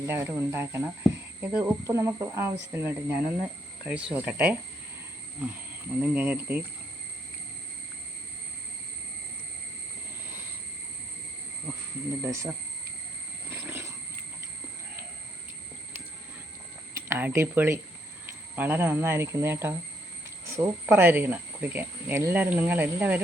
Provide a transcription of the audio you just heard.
എല്ലാവരും ഉണ്ടാക്കണം. ഇത് ഉപ്പ് നമുക്ക് ആവശ്യത്തിന് വേണ്ടി ഞാനൊന്ന് കഴിച്ചു നോക്കട്ടെ. ഒന്ന് ഞെരടി. രസം, അടിപൊളി, വളരെ നന്നായിരിക്കുന്നു കേട്ടോ. സൂപ്പറായിരിക്കണം കുടിക്കാൻ. എല്ലാവരും നിങ്ങളെല്ലാവരും.